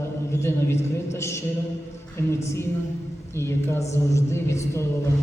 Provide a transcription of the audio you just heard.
Людина відкрита, щира, емоційна і яка завжди відстоювала.